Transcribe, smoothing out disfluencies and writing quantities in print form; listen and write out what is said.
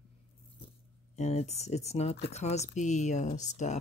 And it's not the Cosby stuff.